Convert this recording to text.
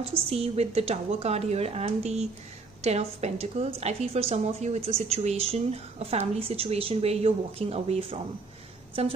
Also see with the Tower card here and the Ten of Pentacles, I feel for some of you it's a situation, a family situation where you're walking away from. Some sort